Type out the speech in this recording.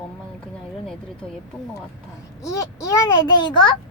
엄마는 그냥 이런 애들이 더 예쁜 것 같아. 이런 애들 이거?